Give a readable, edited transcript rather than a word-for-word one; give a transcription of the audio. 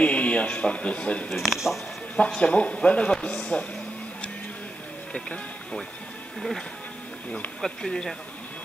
Et un cheval de selle de 8 ans, Partiamo Van. Caca? Oui. Non. Pourquoi plus légère?